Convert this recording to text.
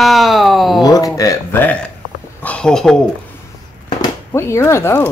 Look at that. Oh. What year are those?